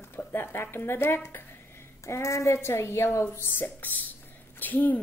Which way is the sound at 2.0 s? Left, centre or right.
Left.